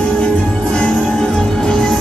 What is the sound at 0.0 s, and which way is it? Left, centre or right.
Music, centre.